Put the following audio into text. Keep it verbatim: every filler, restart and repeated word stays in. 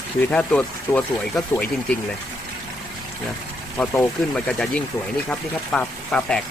คือถ้าตัวตัวสวยก็สวยจริง ๆ เลย นะพอโตขึ้นมันก็จะยิ่งสวยนี่ครับนี่ครับปลาปลาแปลก